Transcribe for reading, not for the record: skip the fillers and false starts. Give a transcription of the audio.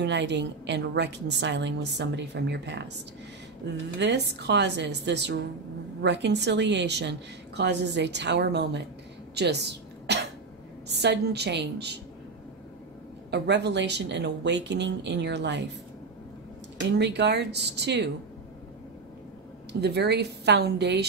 Reuniting and reconciling with somebody from your past. This reconciliation causes a tower moment, just sudden change, a revelation and awakening in your life. In regards to the very foundation